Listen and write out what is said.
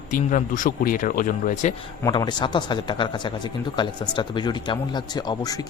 3 গ্রাম 220 এটার ওজন রয়েছে। মোটামুটি 27,000 টাকার কাছাকাছি কিন্তু কালেকশনসটা। তো ভিডিওটি কেমন লাগছে অবশ্যই।